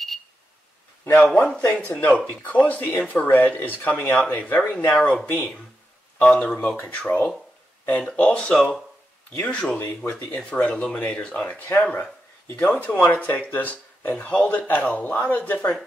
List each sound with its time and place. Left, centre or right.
1.2 s speech: centre